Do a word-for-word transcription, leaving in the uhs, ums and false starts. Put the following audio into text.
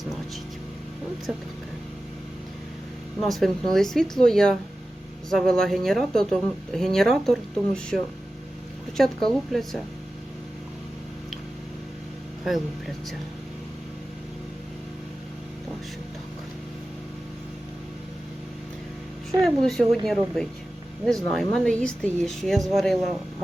Значить. Ну, це таке. У нас вимкнули світло, я завела генератор, тому, генератор, тому що курчатка лупляться. Хай лупляться. Так що так. Що я буду сьогодні робити? Не знаю, у мене їсти є, що я зварила.